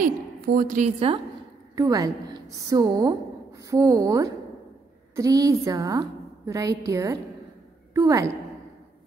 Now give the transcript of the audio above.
4 3s are 12. So 4 3s are, right here, 12.